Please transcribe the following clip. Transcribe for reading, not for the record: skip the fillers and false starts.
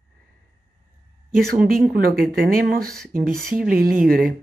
Y es un vínculo que tenemos invisible y libre.